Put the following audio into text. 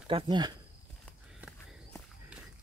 Cắt nhá.